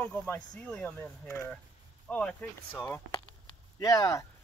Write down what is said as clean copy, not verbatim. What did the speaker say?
Fungal mycelium in here. Oh, I think so. Yeah.